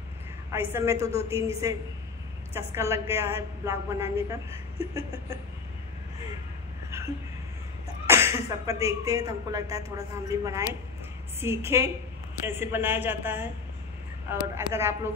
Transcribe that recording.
और इस समय तो 2-3 जैसे चस्का लग गया है ब्लॉग बनाने का। सबका देखते हैं तो हमको लगता है थोड़ा सा हम भी बनाएं, सीखें कैसे बनाया जाता है। और अगर आप लोग।